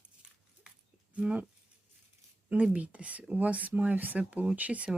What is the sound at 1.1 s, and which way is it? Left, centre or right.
Speech, right.